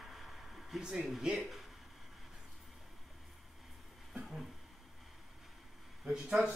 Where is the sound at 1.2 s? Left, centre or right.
Centre.